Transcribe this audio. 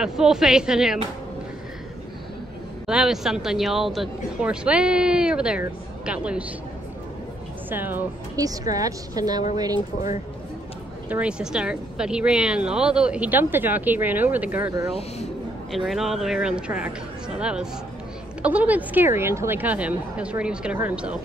Have full faith in him. That was something, y'all. The horse way over there got loose. So he's scratched, and now we're waiting for the race to start. But he ran all the way, he dumped the jockey, ran over the guardrail, and ran all the way around the track. So that was a little bit scary until they cut him. I was worried he was going to hurt himself.